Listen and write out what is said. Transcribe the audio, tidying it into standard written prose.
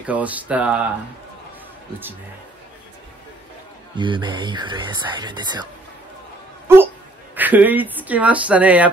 顔した。うちね、有名インフルエンサーいるんですよ。おっ、食いつきましたね。やっ